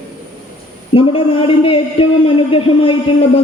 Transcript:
നമ്മുടെ നാടിന്റെ ഏറ്റവും അനുഗ്രഹമായിട്ടുള്ള.